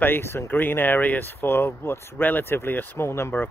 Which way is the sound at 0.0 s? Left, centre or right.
Left.